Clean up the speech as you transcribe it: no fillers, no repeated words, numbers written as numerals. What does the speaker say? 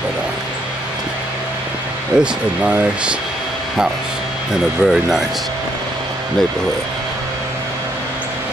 But it's a nice house in a very nice neighborhood.